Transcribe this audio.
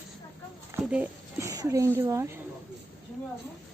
Bir de şu rengi var.